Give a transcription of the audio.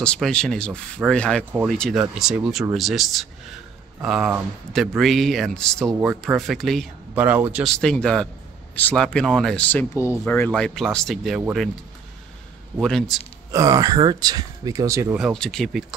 Suspension is of very high quality that it's able to resist debris and still work perfectly. But I would just think that slapping on a simple, very light plastic there wouldn't hurt, because it will help to keep it.